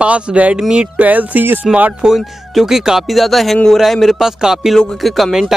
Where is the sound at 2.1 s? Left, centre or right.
Centre.